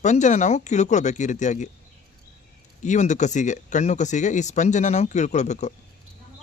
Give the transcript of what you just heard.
ಸ್ಪಂಜನ್ನು ನಾವು ಕೀಳ್ಕೊಳ್ಬೇಕು ಈ ರೀತಿಯಾಗಿ. ಈ ಒಂದು ಕಸಿಗೆ, ಕಣ್ಣು ಕಸಿಗೆ ಈ ಸ್ಪಂಜನ್ನು ನಾವು ಕೀಳ್ಕೊಳ್ಬೇಕು.